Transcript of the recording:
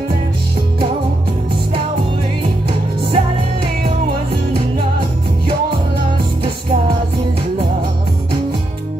Let you go slowly. Suddenly it wasn't enough. Your lust disguises love.